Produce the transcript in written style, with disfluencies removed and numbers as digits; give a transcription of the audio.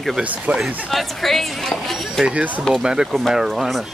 Look at this place. That's crazy. Hey, here's some more medical marijuana.